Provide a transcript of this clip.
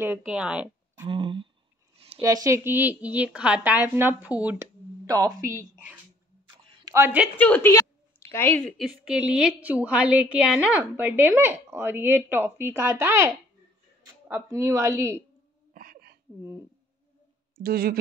लेके आए। जैसे कि ये खाता है अपना फूड टॉफी और ये चूतिया। गाइस इसके लिए चूहा लेके आना बर्थडे में, और ये टॉफी खाता है अपनी वाली। दूजू।